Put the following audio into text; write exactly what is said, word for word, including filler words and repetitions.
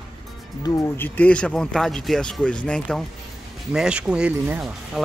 Do, de ter essa vontade de ter as coisas, né? Então, mexe com ele, né? Olha lá.